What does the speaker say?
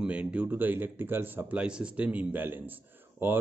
Due to the electrical supply system imbalance or